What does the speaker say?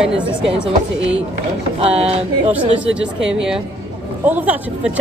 Brenda's just getting something to eat. Oh, she literally just came here. All of that for.